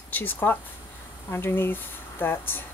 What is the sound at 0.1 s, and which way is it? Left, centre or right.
Speech, left.